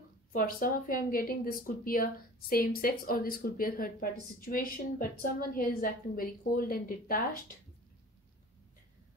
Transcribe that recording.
For some of you, I'm getting this could be a same sex or this could be a third party situation, but someone here is acting very cold and detached.